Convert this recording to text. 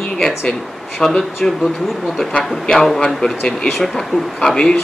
গেছেন, সলজ্জ বধূর মতো ঠাকুরকে আহ্বান করেছেন, এসো ঠাকুর খাবে।